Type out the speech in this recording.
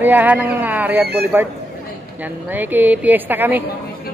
Riyahan ng Riyadh Boulevard. Yan, nakikipiesta kami.